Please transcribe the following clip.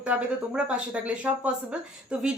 হবে। তো তোমরা পাশে থাকলে সব পসিবল। তো।